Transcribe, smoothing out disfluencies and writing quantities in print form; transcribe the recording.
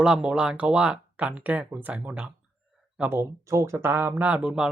โบราณเขาว่าการแก้คุณไสยมนต์ดำ ครับผมโชคชะตาอำนาจบุญบาร